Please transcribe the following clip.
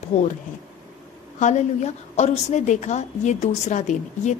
भोर है। हालेलुया। और उसने देखा ये दूसरा दिन, ये।